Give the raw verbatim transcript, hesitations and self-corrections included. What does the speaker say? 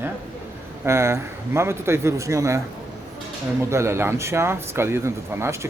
E, mamy tutaj wyróżnione e, modele Lancia w skali jeden do dwunastu.